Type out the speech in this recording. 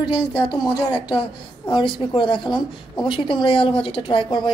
Ingredients দিয়ে এত মজার একটা রেসিপি করে দেখালাম। অবশ্যই তোমরা এই আলু ভাজিটা ট্রাই করবা।